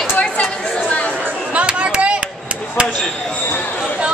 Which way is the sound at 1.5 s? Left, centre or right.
Right.